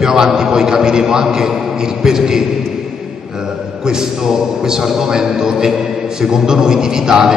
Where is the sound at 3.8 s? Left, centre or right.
Centre.